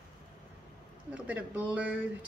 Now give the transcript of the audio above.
A little bit of blue.